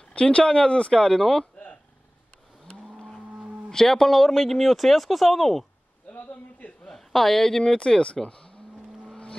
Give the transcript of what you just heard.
5 ani a zis că are, nu? Da. Și ea până la urmă e de Miuțescu sau nu? De la domnul Miuțescu, da. A, ea e de Miuțescu.